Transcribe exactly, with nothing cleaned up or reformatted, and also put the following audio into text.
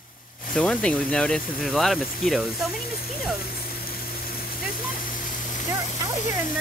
So one thing we've noticed is there's a lot of mosquitoes. So many mosquitoes. There's one, they're out here in the